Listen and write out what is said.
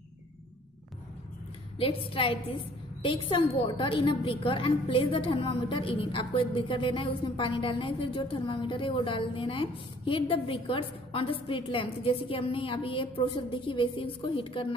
Let's try this. Take some water in a beaker and place the thermometer in it. आपको एक beaker लेना है, उसमें पानी डालना है, फिर जो थर्मामीटर है वो डाल देना है। Heat the beakers on the spirit lamp. जैसे कि हमने अभी ये प्रोसेस देखी वैसे ही उसको हीट करना।